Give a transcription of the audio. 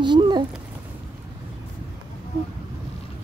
Жынды.